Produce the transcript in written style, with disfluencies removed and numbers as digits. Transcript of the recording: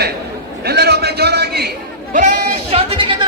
ಎಲ್ಲರೂ ಒಮ್ಮೆ ಜೋರಾಗಿ. ಬರೋ ಶಾಂತಿನಿಕೇತನ.